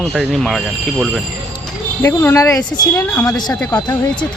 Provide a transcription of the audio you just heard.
তাই তিনি মারা যান, কি বলবেন? দেখুন, ওনারা এসেছিলেন, আমাদের সাথে কথা হয়েছে।